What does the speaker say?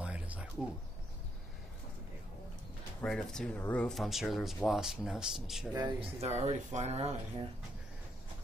Light is like, ooh. Right up through the roof. I'm sure there's wasp nests and shit. Yeah, you see they're already flying around in here.